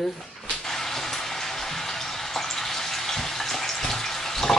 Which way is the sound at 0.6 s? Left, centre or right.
Centre.